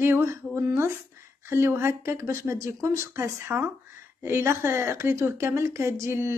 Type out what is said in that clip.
خليوه والنص خليوه هكاك باش ما تجيكمش قاصحة. الا قليتوه كامل كتجي.